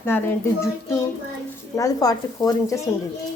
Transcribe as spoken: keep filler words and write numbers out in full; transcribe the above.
నాదేంటి జుట్టు, నాది forty four inches ఉండేది.